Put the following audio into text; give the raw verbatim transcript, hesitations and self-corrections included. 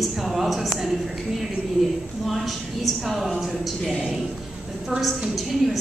East Palo Alto Center for Community Media launched East Palo Alto Today, the first continuous